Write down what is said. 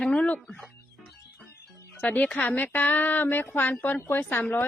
ทางนู้นลูก สวัสดีค่ะแม่ก้าวแม่ควานป้อนกล้วย300